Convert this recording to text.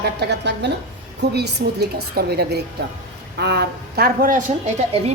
আঘাত টাঘাত লাগবে না, খুবই স্মুথলি কাজ করবে এটা ব্রেকটা। আর তারপরে আসেন এটা।